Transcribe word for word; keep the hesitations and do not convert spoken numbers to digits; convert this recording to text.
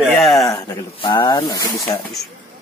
Ya, dari depan nanti bisa.